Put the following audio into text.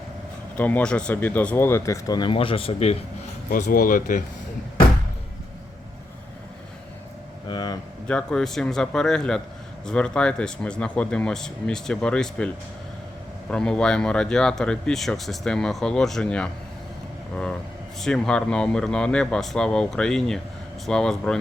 Хто може собі дозволити, хто не може собі дозволити. Дякую всім за перегляд. Звертайтесь, ми знаходимося в місті Бориспіль. Промиваємо радіатори пічок, системи охолодження. Всім гарного мирного неба. Слава Україні! Слава Збройним